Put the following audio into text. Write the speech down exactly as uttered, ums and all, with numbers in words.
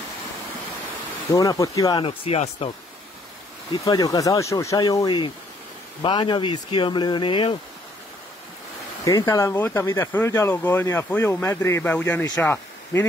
Jó napot kívánok, sziasztok! Itt vagyok az alsó sajói bányavíz kiömlőnél. Kénytelen voltam ide fölgyalogolni a folyó medrébe, ugyanis a mini